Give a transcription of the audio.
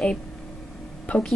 A Poke.